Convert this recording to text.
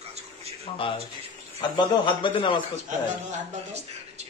হাত বাঁধো, হাত বাঁধে নামাজ পড়তে হয়। হাত বাঁধো।